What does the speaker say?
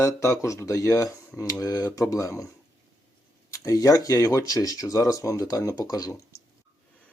Також додає проблему. Як я його чищу, зараз вам детально покажу.